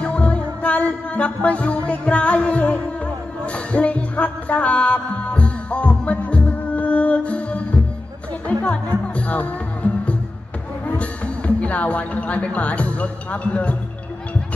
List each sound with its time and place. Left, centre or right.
0.0 s music: left
11.0 s speech: left